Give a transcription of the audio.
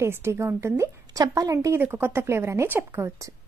టేస్టీగా ఉంటుంది. చెప్పాలంటే ఇది ఒక కొత్త ఫ్లేవర్ అనే చెప్పుకోవచ్చు.